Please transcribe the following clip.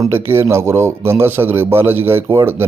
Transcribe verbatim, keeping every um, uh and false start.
Sontakke, Nagorao Gangasagare, Balaji Gaikwad.